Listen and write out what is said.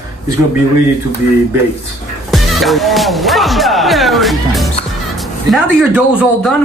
It's going to be ready to be baked. Now that your dough's all done,